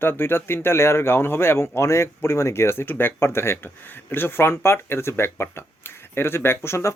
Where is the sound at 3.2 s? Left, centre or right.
Left.